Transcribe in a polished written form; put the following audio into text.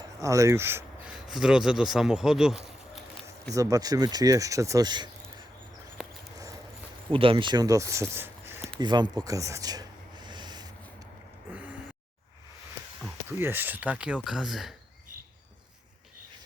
Ale już w drodze do samochodu. Zobaczymy, czy jeszcze coś uda mi się dostrzec i Wam pokazać. O, tu jeszcze takie okazy.